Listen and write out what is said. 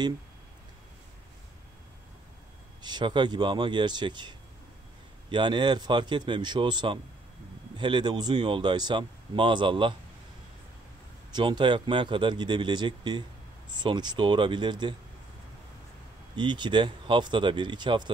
Şaka gibi ama gerçek. Yani eğer fark etmemiş olsam, hele de uzun yoldaysam maazallah conta yakmaya kadar gidebilecek bir sonuç doğurabilirdi. İyi ki de haftada bir, iki haftada